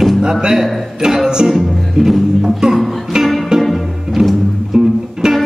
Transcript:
Not bad, Dallas.